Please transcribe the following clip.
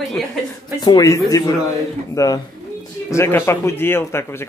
Ехать. В поезде. Израиль. Да. Жека похудел так вообще.